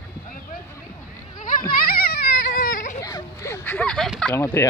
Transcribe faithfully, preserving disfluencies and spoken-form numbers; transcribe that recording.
Cálmate ya.